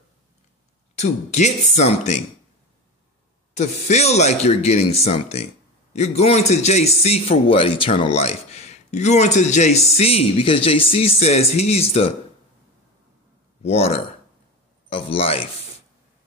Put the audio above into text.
To get something. To feel like you're getting something. You're going to JC for what? Eternal life. You're going to JC because JC says he's the water of life.